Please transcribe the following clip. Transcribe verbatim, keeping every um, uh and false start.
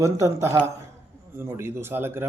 ಬಂದಂತಹ ಇದು ನೋಡಿ, ಇದು ಸಾಲಗ್ರಾಮ.